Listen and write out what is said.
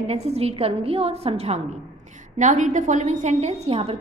Sentences read करूंगी और समझाऊंगी। Now read the following sentence. यहाँ पर।